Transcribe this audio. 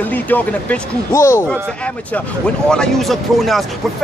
The lead dog in the bitch crew. Whoa. Verbs are amateur. When all I use are pronouns.